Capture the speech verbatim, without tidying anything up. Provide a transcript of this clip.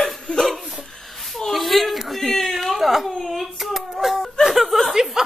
Oh mio Dio, puzza. Cosa si fa?